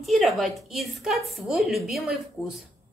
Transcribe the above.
И искать свой любимый вкус.